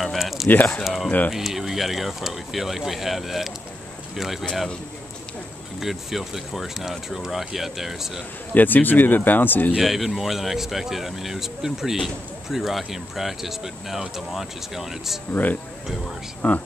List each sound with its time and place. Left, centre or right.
0.0 s a sound: centre
0.8 s a man's voice: centre
5.8 s a man's voice: centre
8.5 s speech: left
9.8 s a man's voice: centre
16.4 s speech: left